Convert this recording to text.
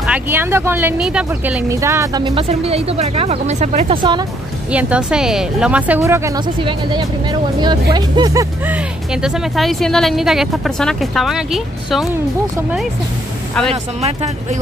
Aquí ando con Lenita porque Lenita también va a hacer un videito por acá, va a comenzar por esta zona. Y entonces, lo más seguro que no sé si ven el de ella primero o el mío después. Y entonces me está diciendo Lenita que estas personas que estaban aquí son buzos, me dice. A ver. Bueno, son más.